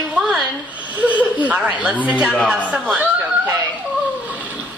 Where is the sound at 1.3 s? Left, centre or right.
Centre.